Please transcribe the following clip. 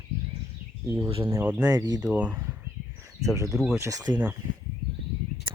І вже не одне відео. Це вже друга частина.